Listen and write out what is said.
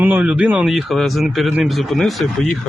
Мною людина, он їхала, я перед ним зупинився і поїхав.